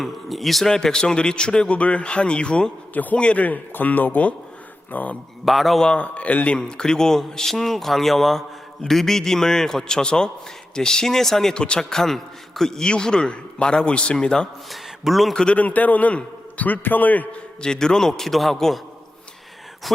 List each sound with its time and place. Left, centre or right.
0.0 s speech: centre
0.7 s a man's voice: centre
2.9 s a man's voice: left
3.2 s a man's voice: left
3.4 s a man's voice: left
5.5 s speech: centre
6.0 s a man's voice: left
6.6 s a man's voice: left
11.5 s a man's voice: left
11.8 s a man's voice: centre
14.7 s speech: centre
15.5 s a man's voice: left
17.6 s a man's voice: centre